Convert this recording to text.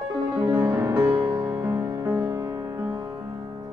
(no speech)